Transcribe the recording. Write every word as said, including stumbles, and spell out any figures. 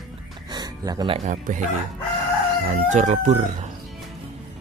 Lah kena kabeh iki. Hancur lebur.